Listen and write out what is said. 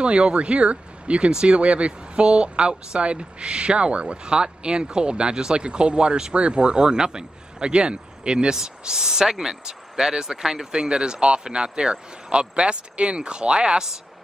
Over here, you can see that we have a full outside shower with hot and cold, not just like a cold water sprayer port or nothing. Again, in this segment, that is the kind of thing that is often not there. A best in class.